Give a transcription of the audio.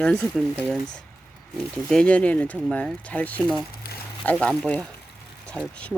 연습입니다. 연습. 이제 내년에는 정말 잘 심어. 아이고, 안 보여. 잘 심어.